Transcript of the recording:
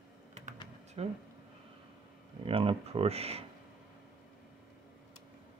We're gonna push.